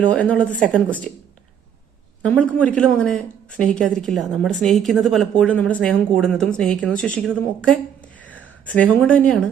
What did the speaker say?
എന്നുള്ളത് second question. നമ്മൾക്കും ഒരിക്കലും അങ്ങനെ സ്നേഹിക്കാതിരിക്കില്ല. നമ്മുടെ സ്നേഹിക്കുന്നത് പലപ്പോഴും നമ്മുടെ സ്നേഹം കൂടുന്നതും സ്നേഹിക്കുന്നതും ശിക്ഷിക്കുന്നതും ഒക്കെ സ്നേഹം കൊണ്ട് തന്നെയാണ്.